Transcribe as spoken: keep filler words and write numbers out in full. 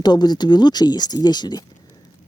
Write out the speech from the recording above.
То буде тобі лучше їсти, йди сюди.